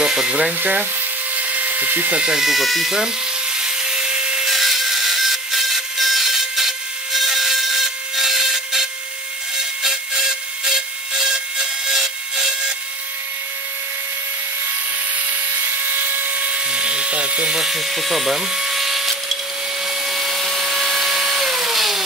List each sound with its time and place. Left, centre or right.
0.0 s speech: centre
0.6 s speech: right
1.3 s dental drill: right
2.2 s speech: centre
3.5 s wood: centre
4.5 s a sound: centre
9.8 s wood: centre
15.1 s dental drill: right
17.6 s speech: centre
20.1 s vacuum cleaner: centre